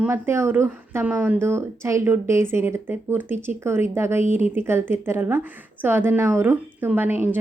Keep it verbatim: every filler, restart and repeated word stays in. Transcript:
ಮತ್ತು ಅವರು ತಮ್ಮ ಒಂದು ಚೈಲ್ಡ್ಹುಡ್ ಡೇಸ್ ಏನಿರುತ್ತೆ, ಪೂರ್ತಿ ಚಿಕ್ಕವರಿದ್ದಾಗ ಈ ರೀತಿ ಕಲ್ತಿರ್ತಾರಲ್ವ, ಸೊ ಅದನ್ನು ಅವರು ತುಂಬಾ ಎಂಜಾಯ್.